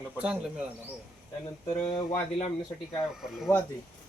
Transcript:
चांगलं मिळालं हो. त्यानंतर वादी लांबण्यासाठी काय वापरलं? वादी.